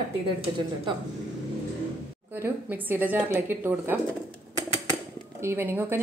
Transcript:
Cut ചെയ്തെടുത്തിട്ടുണ്ട് കേട്ടോ. ഒരു മിക്സിയുടെ ജാറിലേക്ക് ഇട്ട് കൊടുക്കാം. ഈവനിങ്ങൊക്കെ.